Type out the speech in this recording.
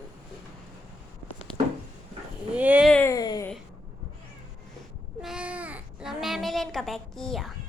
เย้ แม่ แล้วแม่ไม่เล่นกับแบ็กกี้เหรอ?